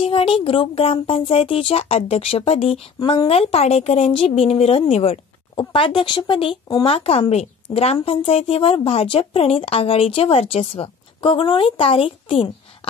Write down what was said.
वाडी ग्रुप ग्रामपंचायतीच्या अध्यक्षपदी मंगल पाडेकर यांची बिनविरोध निवड. उपाध्यक्षपदी उमा कांबळी. ग्रामपंचायतीवर भाजप प्रणित आघाडीचे वर्चस्व. कोगनोळी तारीख 3.